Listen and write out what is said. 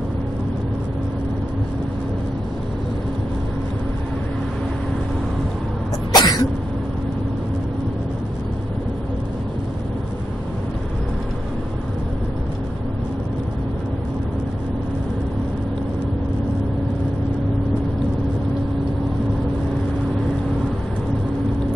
(no speech)